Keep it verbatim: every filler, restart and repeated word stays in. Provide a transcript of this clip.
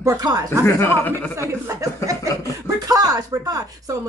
Burkage. I think it's hard for me to say his last name. Burkage, Burkage. So.